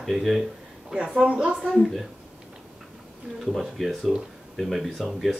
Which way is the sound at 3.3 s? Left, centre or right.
Centre.